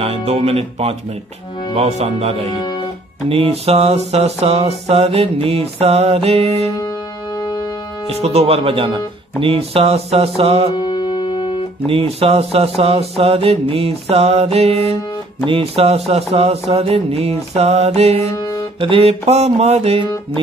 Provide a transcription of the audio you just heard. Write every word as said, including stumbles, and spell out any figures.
दो मिनट पाँच मिनट बहुत शानदार रहेगी। नी सा सा सा सा रे नी सा रे, इसको दो बार बजाना। नी सा सा सा नी सा सा सा सा रे नी सा रे, नी सा सा सा सा रे नी सा रे, रे पा म रे।